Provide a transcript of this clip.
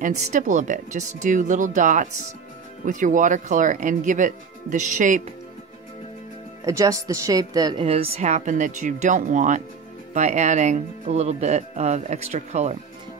And stipple a bit. Just do little dots with your watercolor and give it the shape, adjust the shape that has happened that you don't want by adding a little bit of extra color.